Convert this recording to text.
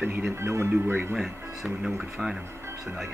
And he didn't. No one knew where he went, so no one could find him. So like.